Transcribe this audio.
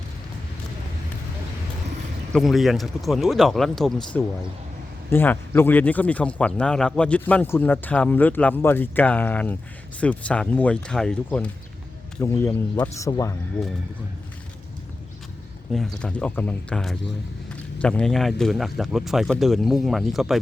โรงเรียนครับทุกคนอุ้ยดอกลั่นทมสวย นี่ฮะโรงเรียนนี้ก็มีคำขวัญน่ารักว่ายึดมั่นคุณธรรมเลิศล้ำบริการ สืบสานมวยไทยทุกคน โรงเรียนวัดสว่างวงทุกคน นี่ฮะสถานที่ออกกำลังกายด้วย จำง่ายๆ เดินออกจากรถไฟก็เดินมุ่งมานี่ก็ไป